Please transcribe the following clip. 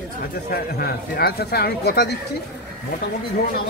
আচ্ছা স্যার, হ্যাঁ, আচ্ছা স্যার, আমি কথা দিচ্ছি, মোটামুটি ধরুন।